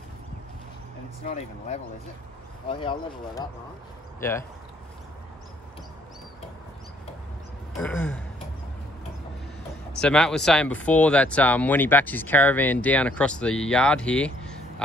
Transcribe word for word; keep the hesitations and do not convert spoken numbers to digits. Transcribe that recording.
And it's not even level, is it? Oh, here, I'll level it up, right? Yeah. So Matt was saying before that um, when he backs his caravan down across the yard here,